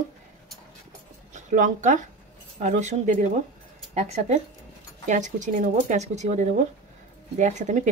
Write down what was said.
লঙ্কা আর রসুন দিয়ে দেবো একসাথে। পেঁয়াজ কুচি নিয়ে নেবো, পেঁয়াজ কুচিও দিয়ে দেবো, দিয়ে একসাথে আমি।